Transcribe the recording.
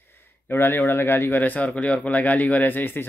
एउटाले एउटालाई गाली गरेछ, अर्कोले अर्कोलाई गाली गरेछ, यस्तै छ।